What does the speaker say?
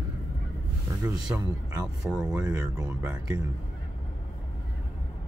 There goes some out far away there going back in.